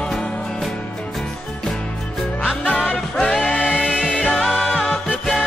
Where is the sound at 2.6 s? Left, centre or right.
Left.